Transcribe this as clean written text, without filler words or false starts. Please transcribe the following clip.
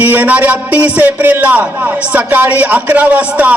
येणाऱ्या 30 एप्रिलला सकाळी 11 वाजता.